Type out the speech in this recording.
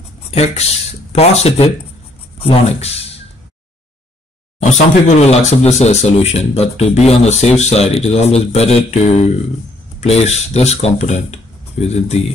x positive ln x. Now some people will accept this as a solution, but to be on the safe side, it is always better to place this component within the